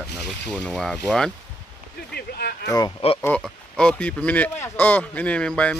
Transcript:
I go show you what I go on. Oh, people, me name by.